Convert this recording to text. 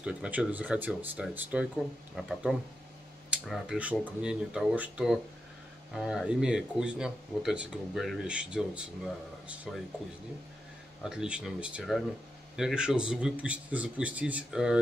Стойку. Вначале захотел ставить стойку, а потом пришел к мнению того, что, имея кузню, вот эти, грубо говоря, вещи делаются на своей кузне отличными мастерами, я решил запустить